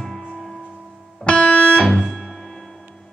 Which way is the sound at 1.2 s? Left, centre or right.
Left.